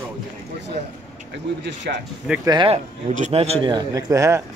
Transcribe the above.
What's that? We were just chatting. Nick the Hat. We just mentioned you. Nick the Hat.